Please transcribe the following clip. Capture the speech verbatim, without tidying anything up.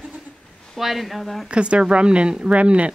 Well, I didn't know that. 'Cause they're remnant, remnant.